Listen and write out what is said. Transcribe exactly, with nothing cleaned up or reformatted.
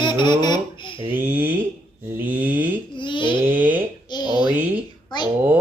রু, রি, লি, এ, ঐ, ও।